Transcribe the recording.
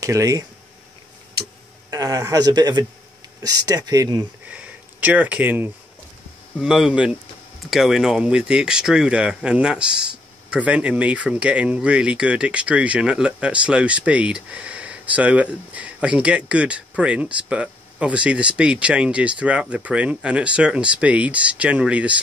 Has a bit of a stepping, jerking moment going on with the extruder, and that's preventing me from getting really good extrusion at slow speed. So I can get good prints, but obviously the speed changes throughout the print, and at certain speeds, generally the